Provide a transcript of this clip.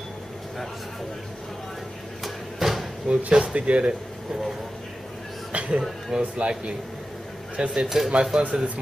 That's full. Will Chester get it? Most likely. Chester, my phone says it's.